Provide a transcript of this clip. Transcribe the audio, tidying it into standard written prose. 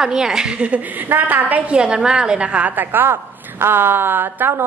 เนี่ย หน้าตาใกล้เคียงกันมากเลยนะคะ แต่ก็ เจ้าโน้